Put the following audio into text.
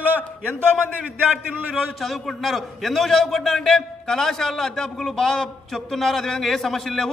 ఎంతో మంది విద్యార్థినులు ఈరోజు చదువుకుంటున్నారు. ఎందుకు చదువుకుంటున్నారంటే కళాశాలలో అధ్యాపకులు బాగా చెప్తున్నారు, అదేవిధంగా ఏ సమస్యలు లేవు.